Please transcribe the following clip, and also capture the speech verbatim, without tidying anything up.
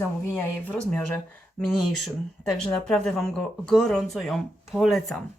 Zamówienia jej w rozmiarze mniejszym. Także naprawdę Wam go gorąco ją polecam.